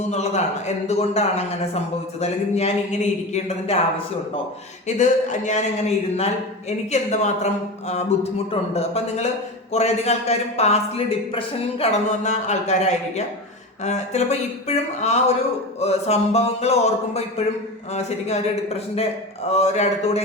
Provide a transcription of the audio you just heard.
എന്നുള്ളതാണ്. എന്തുകൊണ്ടാണ് അങ്ങനെ സംഭവിച്ചത്, അല്ലെങ്കിൽ ഞാൻ ഇങ്ങനെ ഇരിക്കേണ്ടതിൻ്റെ ആവശ്യമുണ്ടോ, ഇത് ഞാൻ എങ്ങനെ ഇരുന്നാൽ എനിക്ക് എന്തുമാത്രം ബുദ്ധിമുട്ടുണ്ട്. അപ്പം നിങ്ങൾ കുറേയധികം ആൾക്കാരും പാസ്റ്റിൽ ഡിപ്രഷൻ കടന്നു വന്ന ആൾക്കാരായിരിക്കാം. ചിലപ്പോൾ ഇപ്പോഴും ആ ഒരു സംഭവങ്ങൾ ഓർക്കുമ്പോൾ ഇപ്പോഴും ശരിക്കും ആ ഒരു ഡിപ്രഷൻ്റെ ഒരടുത്തൂടെ.